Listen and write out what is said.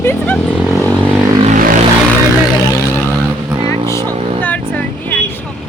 এক সপ্তাহের জার্নি, এক সপ্তাহ।